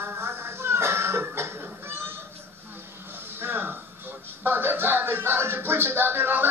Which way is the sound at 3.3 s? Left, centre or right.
Right.